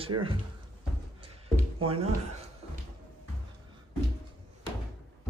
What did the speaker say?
Here. Why not?